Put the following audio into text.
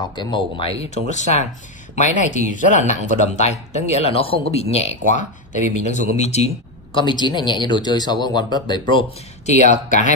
Cái màu của máy trông rất sang. Máy này thì rất là nặng và đầm tay, tức nghĩa là nó không có bị nhẹ quá, tại vì mình đang dùng con Mi 9. Con Mi 9 này nhẹ như đồ chơi so với OnePlus 7 Pro. Thì cả hai.